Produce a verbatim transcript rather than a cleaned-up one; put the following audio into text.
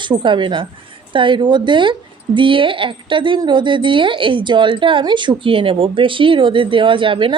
শুকাবে না। তাই রোদে দিয়ে একটা দিন রোদে দিয়ে এই জলটা আমি শুকিয়ে নেব, বেশি রোদে দেওয়া যাবে না।